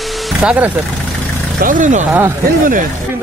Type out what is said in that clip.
ಸಾಗರ sir. ಸಾಗರನಾ? ಎಲ್ಲಿ ಮನೆ?